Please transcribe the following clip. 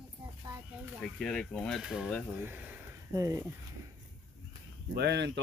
Se quiere comer todo eso, ¿sí? Sí. Bueno, entonces.